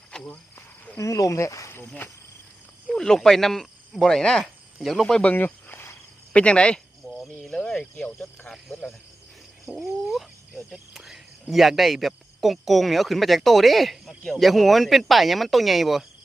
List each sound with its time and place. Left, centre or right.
0.1 s cricket: centre
0.9 s speech: left
2.9 s speech: centre
5.2 s speech: left
6.3 s speech: centre
9.7 s speech: centre